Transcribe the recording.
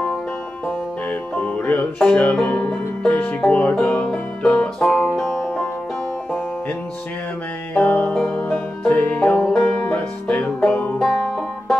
Eppure il cielo che ci guarda da lassù, insieme a te io resterò.